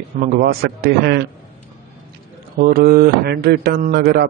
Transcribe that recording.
मंगवा सकते हैं। और हैंड रिटन अगर आप।